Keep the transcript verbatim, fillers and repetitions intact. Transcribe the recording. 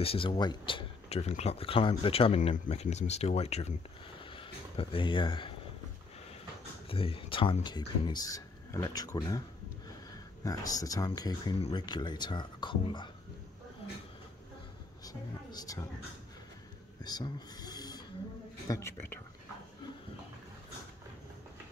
This is a weight-driven clock. The climb, the chiming mechanism is still weight-driven, but the uh, the timekeeping is electrical now. That's the timekeeping regulator caller. So let's turn this off. That's better.